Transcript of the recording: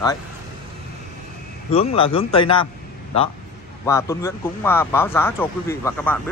Đấy. Hướng là hướng Tây Nam. Đó. Và Tuấn Nguyễn cũng báo giá cho quý vị và các bạn biết.